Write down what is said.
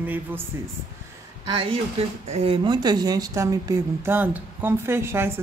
Vocês. Aí muita gente está me perguntando como fechar essa.